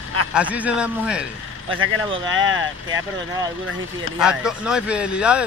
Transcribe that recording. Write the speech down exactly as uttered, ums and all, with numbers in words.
Así dicen las mujeres. O sea que la abogada te ha perdonado algunas infidelidades. A no, infidelidades.